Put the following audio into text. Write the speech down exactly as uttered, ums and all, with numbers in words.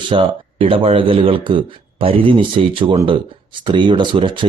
ഇടപഴകലുകൾക്ക് പരിധി നിശ്ചയിച്ചുകൊണ്ട് സ്ത്രീയുടെ സുരക്ഷ.